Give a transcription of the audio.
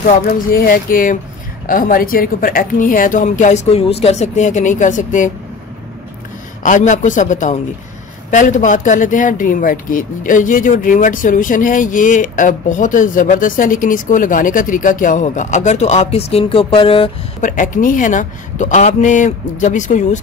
Problems ये है कि हमारे चेहरे के ऊपर एक्नी है, तो हम क्या इसको यूज़ कर सकते हैं कि नहीं कर सकते, आज मैं आपको सब बताऊंगी। पहले तो बात कर लेते हैं ड्रीम वाइट की। ये जो dream white solution है ये बहुत ज़बरदस्त है, लेकिन इसको लगाने का तरीका क्या होगा। अगर तो आपकी स्किन के ऊपर एक्नी है ना, तो आपने जब इसको यूज़